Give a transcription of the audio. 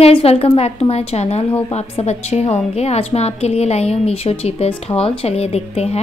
Guys, welcome back to my channel. Hope आप सब अच्छे होंगे। आज मैं आपके लिए लाई हूँ मीशो चीपेस्ट हॉल। चलिए देखते हैं।